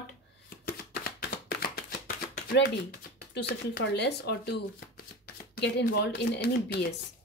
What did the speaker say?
Ready to settle for less or to get involved in any BS.